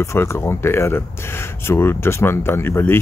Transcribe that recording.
Bevölkerung der Erde. So dass man dann überlegt,